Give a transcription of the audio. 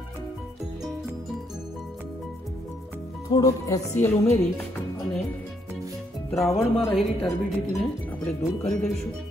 થોડોક HCl ઉમેરી અને દ્રાવણમાં રહેલી ટર્બિડિટીને આપણે દૂર કરી દઈશું.